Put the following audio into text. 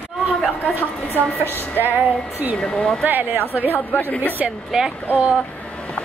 Da har vi akkurat hatt liksom første time på en måte, eller altså vi hadde bare sånn bli kjent-lek, og